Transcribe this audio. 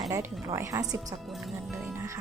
ได้ถึง 150 สกุลเงินเลยนะคะ